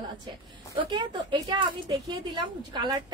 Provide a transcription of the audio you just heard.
আছে। ওকে, তো এটা আমি দেখিয়ে দিলাম কালারটা।